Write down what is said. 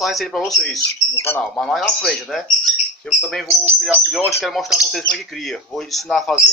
Receita pra vocês no canal, mas mais na frente, né? Eu também vou criar filhote, quero mostrar pra vocês como é que cria. Vou ensinar a fazer.